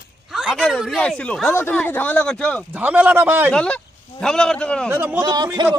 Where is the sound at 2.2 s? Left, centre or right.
Centre.